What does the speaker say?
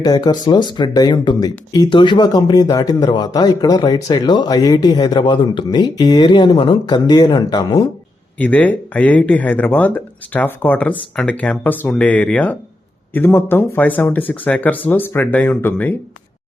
Acres లో spread అయి ఉంటుంది. ఈ తోషిబా కంపెనీ దాటిన తర్వాత ఇక్కడ రైట్ సైడ్ లో ఐఐటి హైదరాబాద్ ఉంటుంది. ఈ ఏరియాని మనం కంది అని అంటాము. ఇదే IIT Hyderabad staff quarters and campus ఉండే ఏరియా. ఇది మొత్తం 576 ఏకర్స్ లో స్ప్రెడ్ అయి ఉంటుంది.